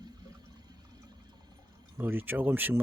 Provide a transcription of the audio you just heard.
물이 조금씩.